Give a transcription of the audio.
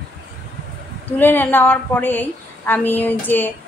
তুলে নেওয়ার পরেই আমি ওই যে